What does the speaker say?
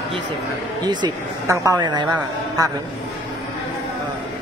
20ครับ 20ตั้งเป้ายังไงบ้างอะภาคนี้ ก็